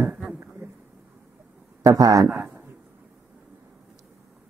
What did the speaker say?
တၽၢတ်ႇ